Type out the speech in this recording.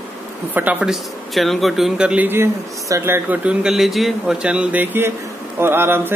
फटाफट इस चैनल को ट्यून कर लीजिए, सैटेलाइट को ट्यून कर लीजिए और चैनल देखिए और आराम से।